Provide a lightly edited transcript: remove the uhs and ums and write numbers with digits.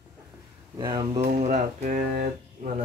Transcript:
Nyambung raket mana?